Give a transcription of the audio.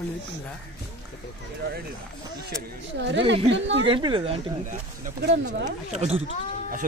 కనిపించలేదా అంటే? ఇక్కడ ఉన్నావా?